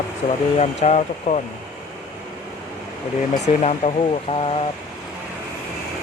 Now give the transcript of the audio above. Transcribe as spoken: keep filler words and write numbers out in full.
สวัสดียามเช้าทุกคน พอดีมาซื้อน้ำเต้าหู้ครับ